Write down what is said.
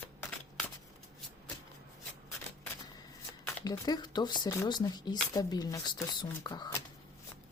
Для тих, хто в серйозних і стабільних стосунках.